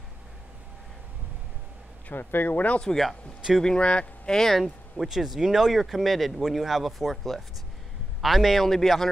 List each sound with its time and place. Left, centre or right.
2.1 s speech: left
3.6 s speech: centre
4.3 s speech: centre
4.9 s speech: centre